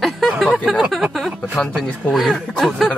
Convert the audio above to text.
関係ない。単純にこういう構図な。